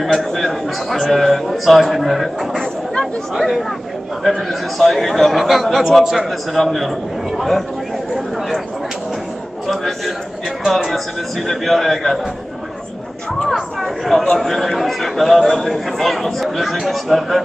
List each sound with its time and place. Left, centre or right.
0.0 s a man's voice: centre
2.6 s chatter: centre
3.3 s a man's voice: centre
9.7 s a man's voice: centre
11.4 s a man's voice: centre
13.5 s a man's voice: centre